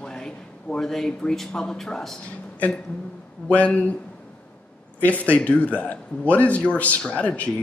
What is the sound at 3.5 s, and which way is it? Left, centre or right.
Speech, left.